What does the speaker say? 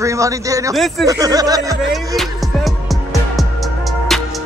Free money, Daniel? This is free money, baby.